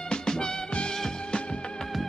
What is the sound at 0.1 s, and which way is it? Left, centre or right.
Music, centre.